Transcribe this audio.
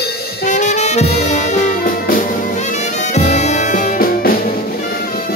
(no speech)